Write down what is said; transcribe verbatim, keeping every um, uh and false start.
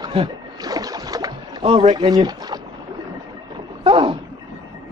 I reckon you... Oh.